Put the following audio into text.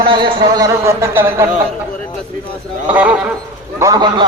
నాగేశ్వరరావు గారు, గోరంట్ల వెంకట గారు, గోనుగొండ్ల.